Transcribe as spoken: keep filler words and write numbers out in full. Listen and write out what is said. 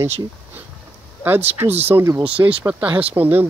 À disposição de vocês para estar respondendo.